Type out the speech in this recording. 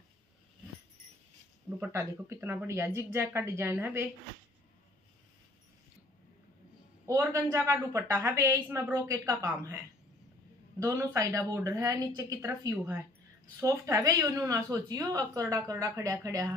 दुपट्टा देखो कितना बढ़िया जिग जैग का डिजाइन है बे। ऑर्गेंजा का दुपट्टा है बे, इसमें ब्रोकेट का काम है, दोनों साइड बॉर्डर है, नीचे की तरफ यू है, सॉफ्ट है बे, यो न्यू ना सोचियो करड़ा करड़ा खड़िया खड़िया।